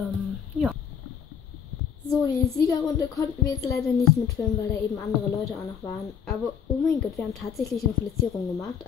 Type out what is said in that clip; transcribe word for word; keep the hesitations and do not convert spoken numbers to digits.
Ähm, ja. So, die Siegerrunde konnten wir jetzt leider nicht mitfilmen, weil da eben andere Leute auch noch waren. Aber oh mein Gott, wir haben tatsächlich noch Platzierung gemacht.